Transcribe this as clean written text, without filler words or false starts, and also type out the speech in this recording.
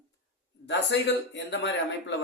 தசைகள் எந்த மாதிரி அமைப்பில்.